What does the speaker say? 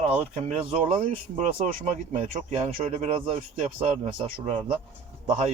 Alırken biraz zorlanıyorsun. Burası hoşuma gitmedi çok. Yani şöyle biraz daha üstte yapsalardı mesela şuralarda daha iyi.